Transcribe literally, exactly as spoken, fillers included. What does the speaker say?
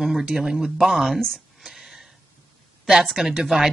When we're dealing with bonds. That's going to divide.